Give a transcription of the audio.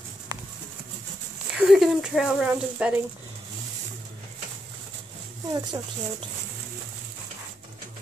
Look at him trail around his bedding. He looks so cute.